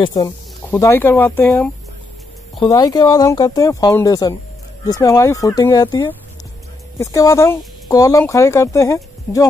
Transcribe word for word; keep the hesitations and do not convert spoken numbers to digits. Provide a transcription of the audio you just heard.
खुदाई करवाते हैं हम। खुदाई के बाद हम करते हैं फाउंडेशन, जिसमें हमारी फुटिंग रहती है। इसके बाद हम कॉलम खड़े करते हैं जो।